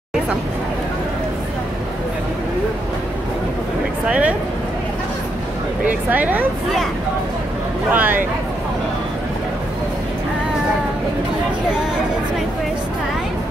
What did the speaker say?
Some. You excited? Are you excited? Yeah. Why? Because it's my first time.